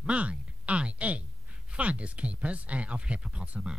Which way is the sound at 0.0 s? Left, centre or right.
Centre.